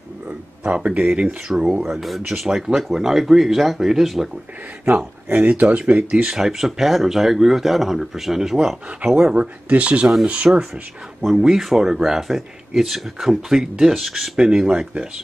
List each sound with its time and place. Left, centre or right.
0.7 s speech: right
1.5 s speech: centre
4.8 s speech: right
6.2 s speech: centre
9.2 s speech: right
11.2 s speech: centre
14.4 s speech: centre